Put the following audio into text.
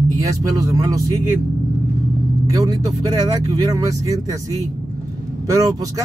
Y ya después los demás lo siguen. Qué bonito fuera, ¿verdad? Que hubiera más gente así. Pero pues cada